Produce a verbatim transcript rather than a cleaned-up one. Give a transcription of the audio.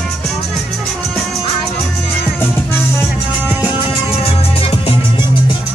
(no speech)